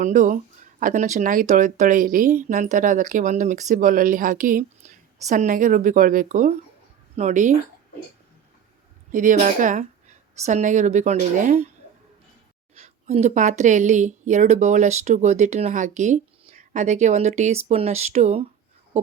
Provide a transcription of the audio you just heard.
ಅದನ್ನು ಚೆನ್ನಾಗಿ ತೊಳೆಯಿರಿ. ನಂತರ ಅದಕ್ಕೆ ಒಂದು ಮಿಕ್ಸಿ ಬೌಲಲ್ಲಿ ಹಾಕಿ ಸಣ್ಣಗೆ ರುಬ್ಬಿಕೊಳ್ಬೇಕು. ನೋಡಿ, ಇದು ಇವಾಗ ಸಣ್ಣಗೆ ರುಬ್ಬಿಕೊಂಡಿದೆ. ಒಂದು ಪಾತ್ರೆಯಲ್ಲಿ 2 ಬೌಲಷ್ಟು ಗೋಧಿ ಹಿಟ್ಟನ್ನು ಹಾಕಿ ಅದಕ್ಕೆ 1 ಟೀ ಸ್ಪೂನ್ನಷ್ಟು.